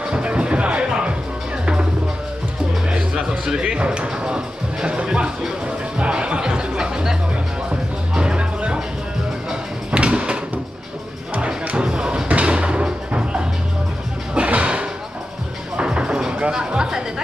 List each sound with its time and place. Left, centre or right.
0.0 s music: right
2.9 s music: right
4.8 s speech: right
5.9 s music: right
9.8 s a sound: right
11.3 s music: right